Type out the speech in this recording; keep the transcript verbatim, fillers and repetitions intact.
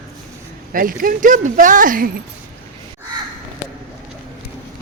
Welcome to Dubai.